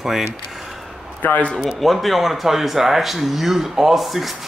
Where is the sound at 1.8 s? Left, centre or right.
Centre.